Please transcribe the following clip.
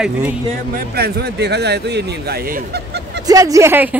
ये मैं प्लान में देखा जाए तो ये नील गाय है।